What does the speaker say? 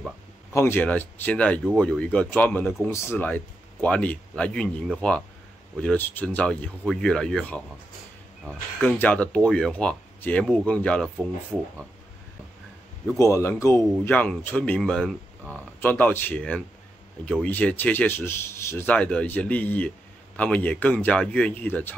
吧？况且呢，现在如果有一个专门的公司来管理、来运营的话，我觉得村超以后会越来越好啊，更加的多元化，节目更加的丰富啊。如果能够让村民们赚到钱，有一些切切实实在的一些利益，他们也更加愿意的。